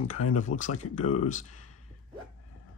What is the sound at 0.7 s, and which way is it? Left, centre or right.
Speech, left.